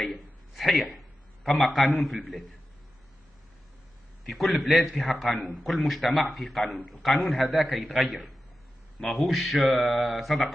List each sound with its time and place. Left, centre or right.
0.0 s speech: centre
0.9 s a sound: centre
2.0 s a man's voice: centre
4.3 s a man's voice: centre